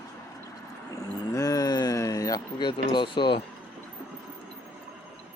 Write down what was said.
네, 약국에 들러서.